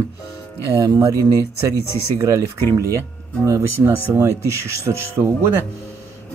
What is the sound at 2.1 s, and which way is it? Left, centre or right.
Speech, right.